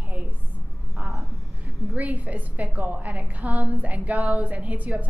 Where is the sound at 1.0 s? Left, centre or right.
Centre.